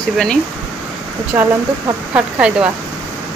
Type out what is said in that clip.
ଆସିବନି। ତ ଚାଲନ୍ତୁ, ଫଟଫଟ ଖାଇଦେବା।